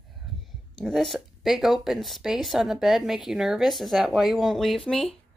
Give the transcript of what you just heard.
This big open space on the bed make you nervous? Is that why you won't leave me?